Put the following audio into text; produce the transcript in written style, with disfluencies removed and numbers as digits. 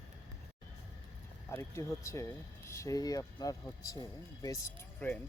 আরেকটি হচ্ছে সেই আপনার হচ্ছে বেস্ট ফ্রেন্ড।